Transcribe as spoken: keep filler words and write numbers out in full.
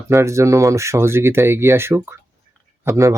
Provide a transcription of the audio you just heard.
আপনার জন্য মানুষ সহযোগিতা এগিয়ে আসুক। আপনার।